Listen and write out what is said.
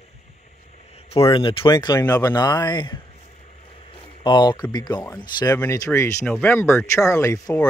For in the twinkling of an eye, all could be gone. 73's November Charlie 4